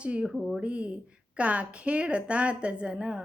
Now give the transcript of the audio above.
होडी का खेळतात जन.